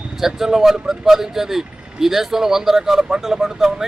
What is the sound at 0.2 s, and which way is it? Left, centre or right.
Speech, centre.